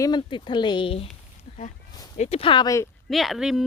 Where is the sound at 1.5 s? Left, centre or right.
Left.